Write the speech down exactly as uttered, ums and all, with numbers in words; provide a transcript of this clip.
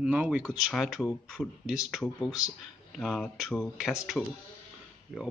Now we could try to put these two books uh, to C A S two. We